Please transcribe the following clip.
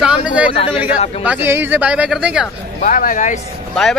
सामने से एग्जिट मिल गया। बाकी यहीं से बाय बाय कर दें क्या? Bye bye guys. Bye.